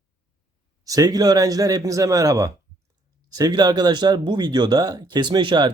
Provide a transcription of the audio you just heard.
Sevgili öğrenciler, hepinize merhaba. Sevgili arkadaşlar, bu videoda kesme işareti